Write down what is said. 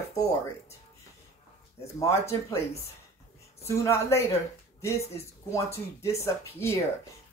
For it. Let's march in place. Sooner or later, this is going to disappear.